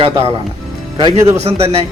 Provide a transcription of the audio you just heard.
ആളാണ്. കഴിഞ്ഞ ദിവസം തന്നെ